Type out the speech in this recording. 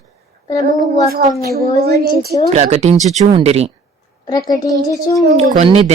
ప్రభువు వాక్యము బోధించుచు ప్రకటించుచూ ఉండిరి. ప్రకటించుచు ఉండిరి. కొన్ని.